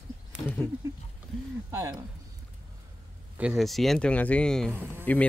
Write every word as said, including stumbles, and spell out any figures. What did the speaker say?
Ay, no. Que se sienten así. Y mira.